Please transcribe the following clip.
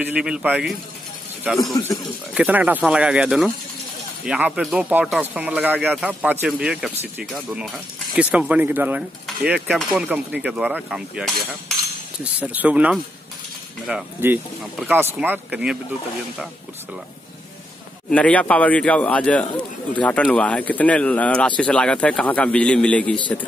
बिजली मिल पाएगी, सुचारू रूप से मिल पाएगी। कितना ट्रांसफार्मर लगा गया दोनों? यहाँ पे 2 पावर ट्रांसफार्मर लगाया गया था, 5 MVA capacity का दोनों है। किस कंपनी के द्वारा लगा? ये कैपकॉन कंपनी के द्वारा काम किया गया है। सर शुभ नाम? मेरा जी प्रकाश कुमार, कनीय विद्युत अभियंता, कुर्सेला। नरहिया पावर ग्रिड का आज उद्घाटन हुआ है, कितने राशि से लागत है, कहाँ कहाँ बिजली मिलेगी इस क्षेत्र?